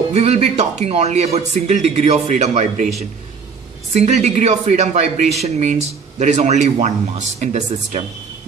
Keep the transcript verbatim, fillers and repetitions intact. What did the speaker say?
We will be talking only about single degree of freedom vibration. Single degree of freedom vibration means there is only one mass in the system.